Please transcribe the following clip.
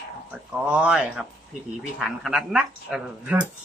ค่อยๆ ครับ พิถีพิถันขนาดนัก เออ